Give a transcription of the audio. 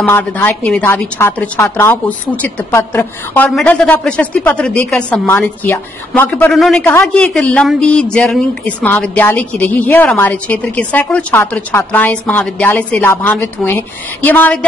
तमाड़ विधायक ने मेधावी छात्र छात्राओं को सूचित पत्र और मेडल तथा प्रशस्ति पत्र देकर सम्मानित किया। मौके पर उन्होंने कहा कि एक लंबी जर्नी इस महाविद्यालय की रही है और हमारे क्षेत्र के सैकड़ों छात्र छात्राएं इस महाविद्यालय से लाभान्वित हुए हैं। ये महाविद्यालय।